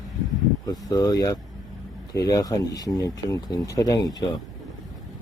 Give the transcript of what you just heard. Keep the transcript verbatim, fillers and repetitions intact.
벌써 약 대략 한 이십 년쯤 된 차량이죠.